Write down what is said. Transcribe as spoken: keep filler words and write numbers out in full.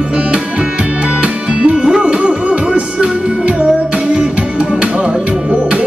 무슨 약인가요?